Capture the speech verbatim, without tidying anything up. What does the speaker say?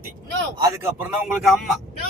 No. அதுக்கப்புறம் தான் உங்களுக்கு அம்மா. No.